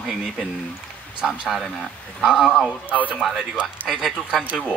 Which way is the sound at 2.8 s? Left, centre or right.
Right.